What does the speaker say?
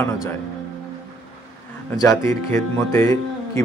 যায়, জাতির খেদমতে।